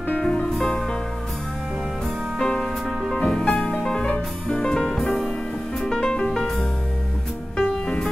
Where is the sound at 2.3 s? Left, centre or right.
Centre.